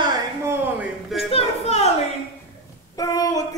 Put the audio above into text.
Daj, molim te. Što mi fali? Pa ovo ti.